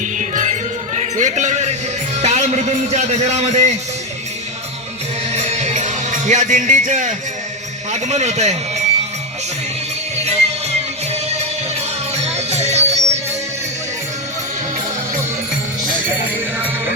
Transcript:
एकलव्य टाळ मृदुंगच्या गजरामध्ये या दिंडीचं आगमन होत आहे.